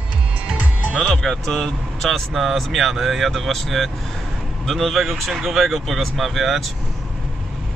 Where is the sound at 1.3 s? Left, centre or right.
Centre.